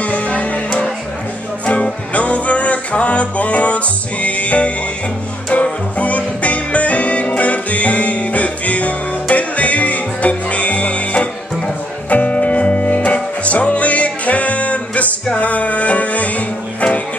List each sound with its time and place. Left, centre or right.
0.0 s music: left
1.7 s music: left